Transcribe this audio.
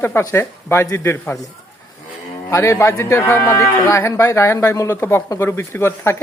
পাশে বাইজিদ ডেয়ারি ফার্মে। আর এই বাইজিদ ডেয়ারি ফার্ম মালিক রায়হান ভাই। রায়হান ভাই মূলত বকনা গরু বিক্রি করে থাকে।